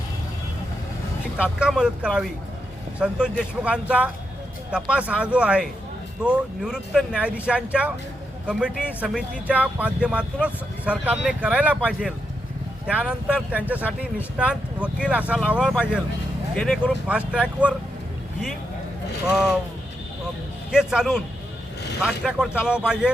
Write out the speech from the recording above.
तात्काळ मदत करावी. संतोष देशमुखांचा तपास हा जो आहे तो निवृत्त न्यायाधीशांच्या कमिटी समितीच्या माध्यमातूनच सरकारने करायला पाहिजे. त्यानंतर त्यांच्यासाठी निष्णात वकील असा लावला पाहिजे, जेणेकरून फास्ट ट्रॅकवर ही केस चालवून फास्ट ट्रॅकवर चालवावं पाहिजे.